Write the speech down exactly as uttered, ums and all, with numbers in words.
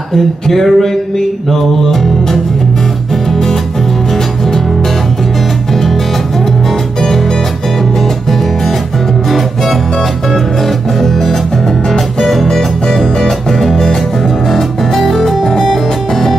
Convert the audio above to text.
Ain't carrying me no load.